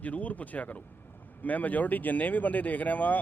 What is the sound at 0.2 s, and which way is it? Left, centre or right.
Speech, left.